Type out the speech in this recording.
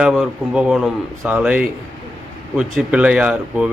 தஞ்சாவூர் கும்பகோணம் சாலை உச்சி பிள்ளையார் கோவில்.